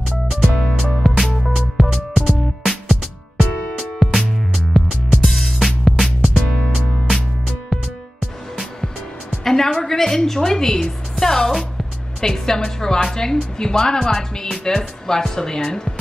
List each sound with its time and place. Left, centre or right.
0.3 s music: centre
3.7 s music: centre
4.7 s music: centre
5.3 s music: centre
9.4 s music: centre
9.8 s a woman's voice: centre